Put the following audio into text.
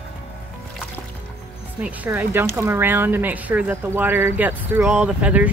Just make sure I dunk them around to make sure that the water gets through all the feathers.